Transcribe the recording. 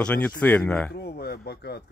Уже не цельная. Шестиметровая, бока.